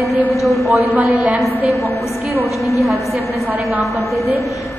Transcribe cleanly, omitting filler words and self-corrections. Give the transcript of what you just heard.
थे, वो जो ऑयल वाले लैंप्स थे वो उसकी रोशनी की हेल्प से अपने सारे काम करते थे।